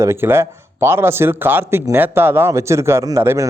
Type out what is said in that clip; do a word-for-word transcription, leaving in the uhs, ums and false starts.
வைக்கல. பாடலாசிரியர் கார்த்திக் நேத்தா தான் வச்சிருக்காருன்னு நிறைய பேர்.